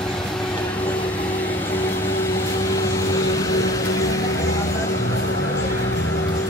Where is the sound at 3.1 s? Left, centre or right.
Left.